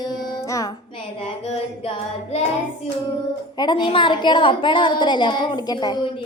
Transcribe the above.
ആ. May the good God bless you. എടാ, നീ മാറിക്കേടാ, പപ്പയുടെ ബർത്ത്ഡേ അല്ലേ, അപ്പം മുറിക്കട്ടെ.